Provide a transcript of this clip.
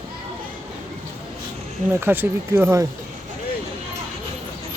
এখানে খাসি বিক্রি হয়।